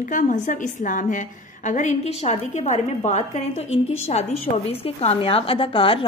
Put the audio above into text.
इनका मज़हब इस्लाम है। अगर इनकी शादी के बारे में बात करें तो इनकी शादी शोबीज़ के कामयाब अदाकार।